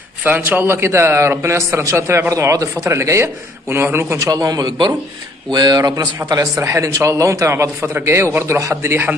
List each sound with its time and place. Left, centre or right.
0.2 s a man's voice: right
4.2 s a man's voice: right
6.6 s a man's voice: right